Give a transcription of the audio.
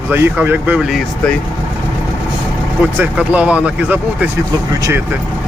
Заїхав якби в ліс та й по цих котлованах і забув те світло включити.